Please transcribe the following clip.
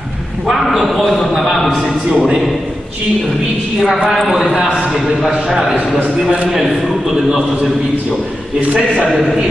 Quando poi tornavamo in sezione, ci rigiravamo le tasche per lasciare sulla scrivania il frutto del nostro servizio e senza avvertire.